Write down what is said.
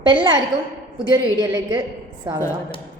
അപ്പം എല്ലാവർക്കും പുതിയൊരു വീഡിയോയിലേക്ക് സ്വാഗതം.